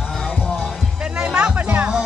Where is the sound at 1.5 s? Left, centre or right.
Right.